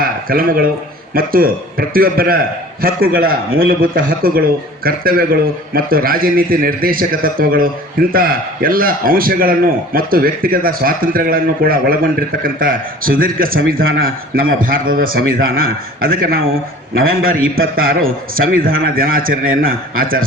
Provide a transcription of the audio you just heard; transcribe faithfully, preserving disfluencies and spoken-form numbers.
ಕಲಮುಗಳು ಮತ್ತು ಪ್ರತಿಯೊಬ್ಬರ ಹಕ್ಕುಗಳ, ಮೂಲಭೂತ ಹಕ್ಕುಗಳು, ಕರ್ತವ್ಯಗಳು ಮತ್ತು ರಾಜನೀತಿ ನಿರ್ದೇಶಕ ತತ್ವಗಳು, ಇಂಥ ಎಲ್ಲ ಅಂಶಗಳನ್ನು ಮತ್ತು ವ್ಯಕ್ತಿಗತ ಸ್ವಾತಂತ್ರ್ಯಗಳನ್ನು ಕೂಡ ಒಳಗೊಂಡಿರ್ತಕ್ಕಂಥ ಸುದೀರ್ಘ ಸಂವಿಧಾನ ನಮ್ಮ ಭಾರತದ ಸಂವಿಧಾನ. ಅದಕ್ಕೆ ನಾವು ನವೆಂಬರ್ ಇಪ್ಪತ್ತಾರು ಸಂವಿಧಾನ ದಿನಾಚರಣೆಯನ್ನು ಆಚರಿಸ್ತೀವಿ.